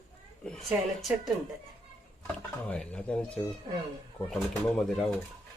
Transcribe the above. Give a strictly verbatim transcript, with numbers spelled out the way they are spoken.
ചെനച്ചിട്ടുണ്ട്. ആ, എല്ലാം ചെനച്ചു. കൂട്ടം വയ്ക്കുമ്പോൾ മധുരാവും.